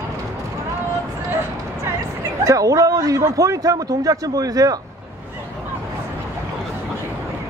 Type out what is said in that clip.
자, 오라워즈 이번 포인트 한번 동작 좀 보여주세요.